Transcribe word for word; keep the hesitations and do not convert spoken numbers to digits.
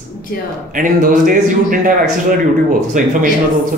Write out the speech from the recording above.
Yeah. And in those days, you didn't have access to that YouTube also. So information Yes. was also.